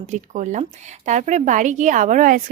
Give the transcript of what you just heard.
Complete করলাম। তারপরে বাড়ি গিয়ে আবারও আইসক্রিম।